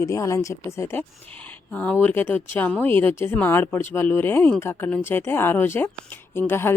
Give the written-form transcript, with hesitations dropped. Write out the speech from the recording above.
ఇది అలా అని చెప్పేసి అయితే ఊరికైతే వచ్చాము. ఇది వచ్చేసి మా ఆడపడుచు వాళ్ళ ఊరే. ఇంకా అక్కడ నుంచి అయితే ఆ రోజే ఇంకా.